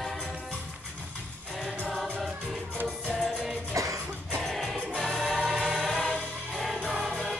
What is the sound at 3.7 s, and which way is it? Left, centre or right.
Music, right.